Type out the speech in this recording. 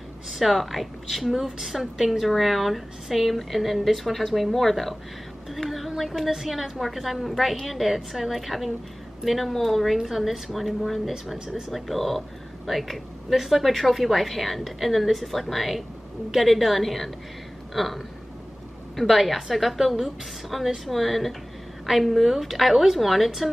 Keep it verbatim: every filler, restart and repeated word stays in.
So I moved some things around, same, and then this one has way more though. The thing is, I don't like when this hand has more because I'm right-handed, so I like having minimal rings on this one and more on this one. So this is like the little, like, this is like my trophy wife hand, and then this is like my get it done hand. Um, but yeah, so I got the loops on this one. I moved, I always wanted to